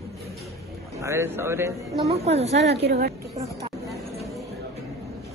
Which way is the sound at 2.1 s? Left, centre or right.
Centre.